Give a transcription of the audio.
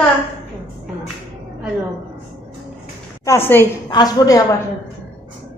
কাছেই আসবো রে আবার।